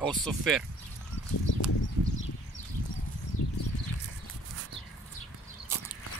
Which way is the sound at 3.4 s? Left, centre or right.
Left.